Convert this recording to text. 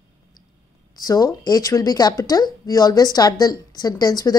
So H will be capital. We always start the sentence with a